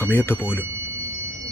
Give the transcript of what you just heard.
സമയത്ത് പോലും.